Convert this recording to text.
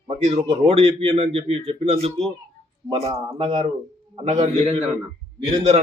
మాకు ఇది ఒక రోడ్ వేపియండి అని చెప్పినందుకు మన అన్నగారు వీరేందర్.